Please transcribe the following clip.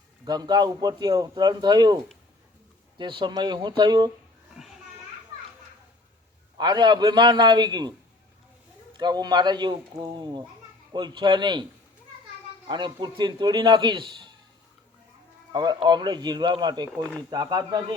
ગંગા ઉપરથી અવતરણ થયું તે સમયે શું થયું? આને અભિમાન આવી ગયું કે હું મારા જેવું કોઈ છે નહીં અને પૃથ્વીને તોડી નાખીશ. હવે અમને ઝીલવા માટે કોઈની તાકાત નથી.